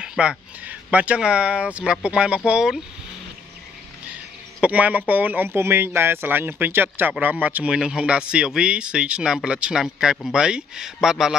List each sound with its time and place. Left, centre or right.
0.0 s a sound: centre
0.8 s speech: right
4.6 s speech: right
5.5 s speech: right
7.7 s speech: centre
11.0 s speech: centre